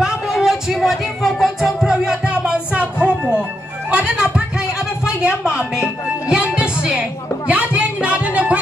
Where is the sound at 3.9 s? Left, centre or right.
Centre.